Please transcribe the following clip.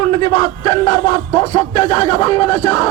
দুর্নীতিবাদ, টেন্ডারবাদ, ধর্ষকদের জায়গা বাংলাদেশে।